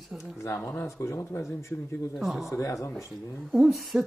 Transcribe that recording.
زمان از کجا متوجه می‌شدین که گذشته؟ صدای اذان می‌شنیدین؟ اون سه.